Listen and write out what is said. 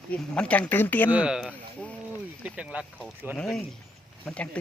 มันจังตื่นเต้น เออ อุ้ย คือจังลักเข้าสวน เฮ้ย มันจังตื่